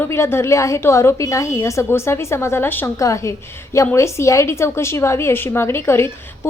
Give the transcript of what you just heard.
आरोपीला धरले आहे तो आरोपी नाही असं गोसावी समाजाला शंका आहे. यामुळे CID चौकशी व्हावी अशी मागणी करीत.